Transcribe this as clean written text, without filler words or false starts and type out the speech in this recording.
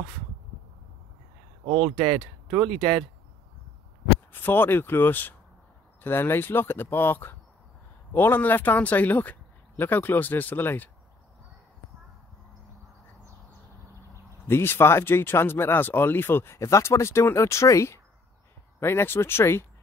All dead, totally dead. Far too close to them lights. Look at the bark. All on the left hand side, look. Look how close it is to the light. These 5G transmitters are lethal. If that's what it's doing to a tree, right next to a tree,